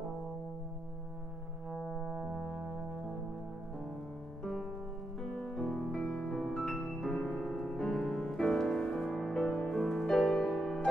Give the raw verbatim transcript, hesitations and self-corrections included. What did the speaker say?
(no speech)